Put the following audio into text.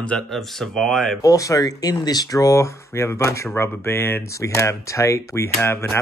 That have survived. Also in this drawer, we have a bunch of rubber bands, we have tape, we have an